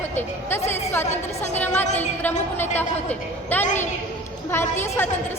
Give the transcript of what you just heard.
होते. तसेच स्वातंत्र्य संग्रामातील प्रमुख नेता होते. त्यांनी भारतीय स्वातंत्र्य.